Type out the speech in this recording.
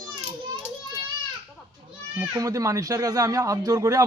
মুখ্যমন্ত্রী মানিক সাহার কাছে আমি হাত জোর করে।